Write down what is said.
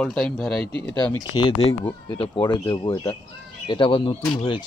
All time variety, এটা আমি খেয়ে দেখব, এটা পরে দেবো। এটা আবার নতুন হয়েছে।